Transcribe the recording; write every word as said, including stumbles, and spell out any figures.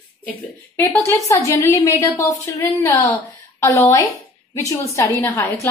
It will. Paper clips are generally made up of, children, uh, alloy, which you will study in a higher class.